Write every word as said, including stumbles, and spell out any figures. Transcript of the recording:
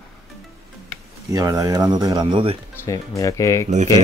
Y la verdad que grandote, grandote. Sí, mira que, que,